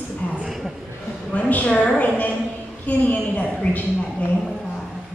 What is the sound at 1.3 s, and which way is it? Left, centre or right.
A man's voice, left.